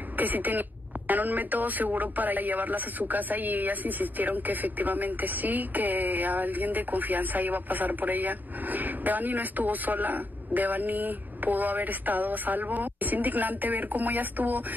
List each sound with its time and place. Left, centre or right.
0.2 s speech: right